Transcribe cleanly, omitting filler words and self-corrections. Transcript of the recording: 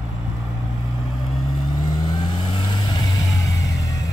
(no speech)